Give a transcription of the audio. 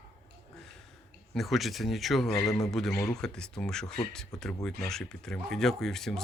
Не хочеться нічого, але ми будемо рухатись, тому що хлопці потребують нашої підтримки. Дякую всім.